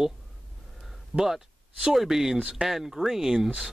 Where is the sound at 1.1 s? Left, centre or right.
Centre.